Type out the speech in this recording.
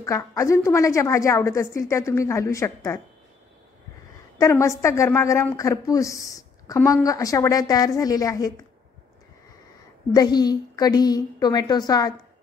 का अजून तुम्हाला ज्या भाज्या आवडत असतील त्या तुम्ही घालू शकतात. तर मस्त गरमागरम खरपूस खमंग अशा वड्या तयार झालेल्या आहेत. दही, कढी, टोमॅटो सॉस.